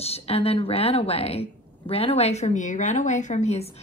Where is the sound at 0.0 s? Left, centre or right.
Left.